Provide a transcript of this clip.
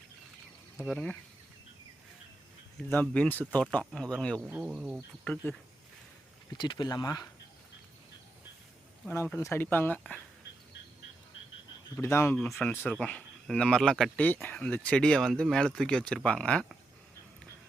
இங்க பாருங்க, இதுதான் பீன்ஸு தோட்டம். இங்கே பாருங்கள், எவ்வளோ புட்டுருக்கு. பிச்சுட்டு போயிடலாமா? வேணாம் ஃப்ரெண்ட்ஸ், அடிப்பாங்க. இப்படி தான் ஃப்ரெண்ட்ஸ் இருக்கும். இந்த மாதிரிலாம் கட்டி அந்த செடியை வந்து மேலே தூக்கி வச்சுருப்பாங்க.